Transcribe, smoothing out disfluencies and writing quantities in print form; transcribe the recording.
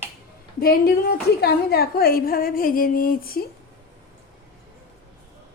ভেন্ডিগুলো ঠিক আমি দেখো এইভাবে ভেজে নিয়েছি।